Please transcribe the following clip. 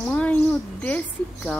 Tamanho desse